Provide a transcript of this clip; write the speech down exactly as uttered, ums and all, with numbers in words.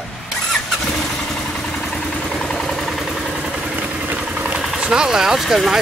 It's not loud. It's got a nice